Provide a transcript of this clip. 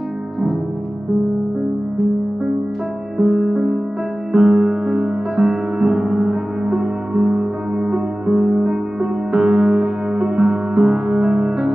(no speech)